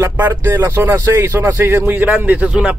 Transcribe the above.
La parte de la zona 6, zona 6 es muy grande, esta es una